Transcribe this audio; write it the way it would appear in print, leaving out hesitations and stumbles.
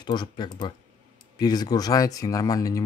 Тоже как бы перезагружается и нормально не